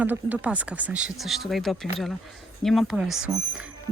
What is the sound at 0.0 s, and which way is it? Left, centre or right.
Speech, centre.